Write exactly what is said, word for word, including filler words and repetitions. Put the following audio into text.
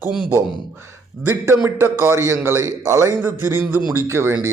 கும்பம், திட்டமிட்ட காரியங்களை அலைந்து திரிந்து முடிக்க வேண்டிய.